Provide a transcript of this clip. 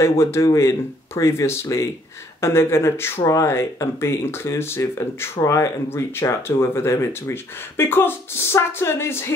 They were doing previously, and they're going to try and be inclusive and try and reach out to whoever they're meant to reach. Because Saturn is here.